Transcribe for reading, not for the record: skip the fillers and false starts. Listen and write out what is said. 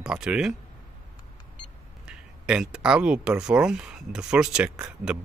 Battery, and I will perform the first check, the